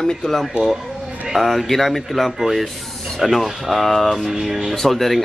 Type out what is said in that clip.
Ginamit ko lang po is soldering.